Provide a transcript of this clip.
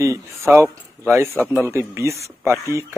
চাওক ৰাইজ, আপোনালোকে বীজ পাতি।